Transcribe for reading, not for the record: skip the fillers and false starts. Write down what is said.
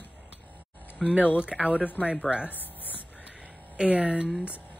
milk out of my breasts. And